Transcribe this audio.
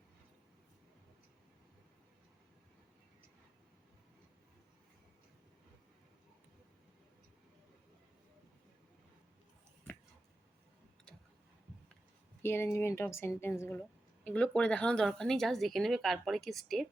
Rearrangement of সেন্টেন্সগুলো, এগুলো করে দেখানোর দরকার নেই, জাস্ট দেখে নেবে কার পরে কি স্টেপ।